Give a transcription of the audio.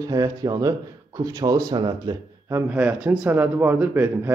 Həyət yanı kupçalı sənədli. Həm həyətin sənədi vardır, belə deyim.